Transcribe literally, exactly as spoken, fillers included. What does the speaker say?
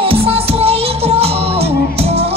សាស្រីក្រអូប។